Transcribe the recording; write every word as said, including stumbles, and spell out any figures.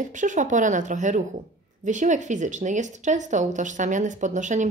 Przyszła pora na trochę ruchu. Wysiłek fizyczny jest często utożsamiany z podnoszeniem.